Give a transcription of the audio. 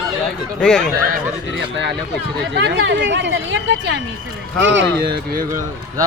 हे घ्या, घ्या. कधीतरी आता आल्या पैसे द्यायचे का? एकच आहे आम्ही सगळे. एक वेगळं.